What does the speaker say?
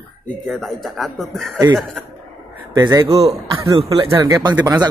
Iki tak icak katut. Biasa iku anu lek jaran kepang dipangan sak.